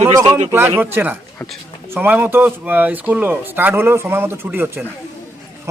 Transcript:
কোনো রকম ক্লাস হচ্ছে না। আচ্ছা। সময় মতো স্কুল স্টার্ট হলেও সময় মতো ছুটি হচ্ছে না।